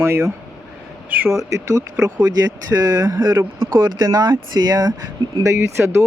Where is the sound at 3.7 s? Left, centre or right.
Right.